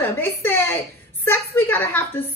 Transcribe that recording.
They said, sex, we gotta have to.